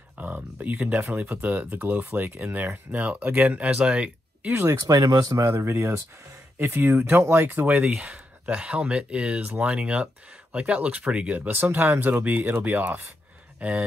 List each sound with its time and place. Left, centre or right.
0.2 s speech: right
3.7 s speech: centre
4.7 s speech: right
5.5 s speech: right